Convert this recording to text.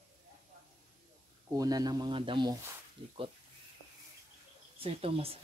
Kunan ng mga damo, likot. So ito mas.